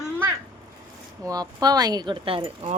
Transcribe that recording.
உன் அப்பா வாங்கி கொடுத்தாரு. உன்.